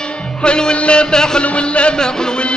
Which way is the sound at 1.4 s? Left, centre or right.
Left.